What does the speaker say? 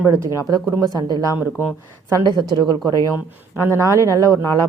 பயன்படுத்திக்கணும். அப்போ தான் குடும்ப சண்டை இல்லாமல் இருக்கும், சண்டை சச்சரவுகள் குறையும். அந்த நாளே நல்ல ஒரு நாளாக.